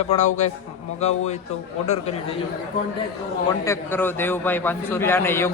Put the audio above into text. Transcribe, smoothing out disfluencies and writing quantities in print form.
પણ આવું કંઈક મગાવવું હોય તો ઓર્ડર કરી દેજો. કોન્ટેક્ટ કરો દેવભાઈ 500 અને.